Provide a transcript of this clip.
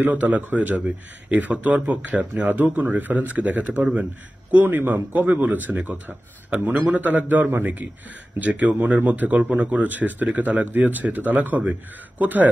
দিলেও তালাক হয়ে যাবে। এই ফতোয়ার পক্ষে আপনি আদৌ কোনো রেফারেন্সকে দেখাতে পারবেন? কোন ইমাম কবে বলেছেন এ কথা? আর মনে মনে তালাক দেওয়ার মানে কি? যে কেউ মনের মধ্যে কল্পনা করেছে স্ত্রীকে তালাক দিয়েছে, এতে তালাক হবে? কোথায়?